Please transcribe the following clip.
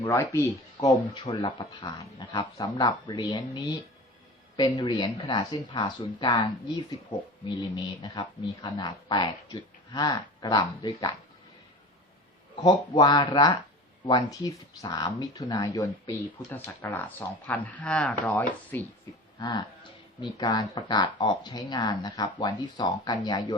100 ปีกรมชลประทานนะครับสำหรับเหรียญนี้ เป็นเหรียญขนาดเส้นผ่าศูนย์กลาง 26 มิลลิเมตรนะครับ มีขนาด 8.5 กรัมด้วยกัน ครบวาระวันที่ 13 มิถุนายน ปีพุทธศักราช 2545 มีการประกาศออกใช้งานนะครับ วันที่ 2 กันยายน